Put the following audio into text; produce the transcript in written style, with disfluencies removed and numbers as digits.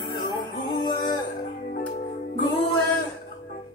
Nguwe, nguwe.